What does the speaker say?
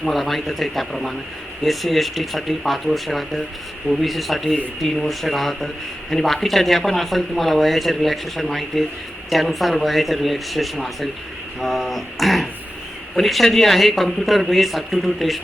तुम्हाला माहीतच आहे त्याप्रमाणे SC STसाठी 5 वर्ष राहतं, OBCसाठी 3 वर्ष राहतं आणि बाकीच्या ज्या पण असेल तुम्हाला वयाचे रिलॅक्सेशन माहिती आहे, त्यानुसार वयाचं रिलॅक्सेशन असेल. परीक्षा जी आहे, computer based aptitude taste.